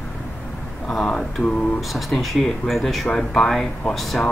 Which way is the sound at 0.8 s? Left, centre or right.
Centre.